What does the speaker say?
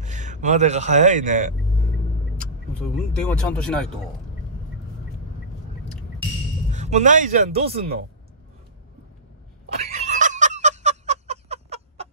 まだが早いね。運転はちゃんとしないと。もうないじゃん、どうすんの？